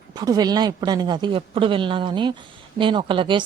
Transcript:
ఎప్పుడు వెళ్ళినా, ఎప్పుడని కాదు, ఎప్పుడు వెళ్ళినా కానీ నేను ఒక లగేజ్.